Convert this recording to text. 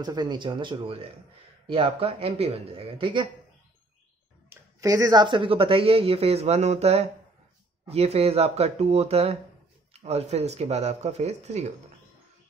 से फिर नीचे होना शुरू हो जाएगा। ये आपका एमपी बन जाएगा, ठीक है। फेजेस आप सभी को पता ही है, ये फेज 1 होता है, ये फेज आपका 2 होता है और फिर इसके बाद आपका फेज 3 होता है।